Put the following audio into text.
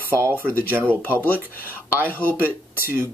Fall for the general public. I hope it to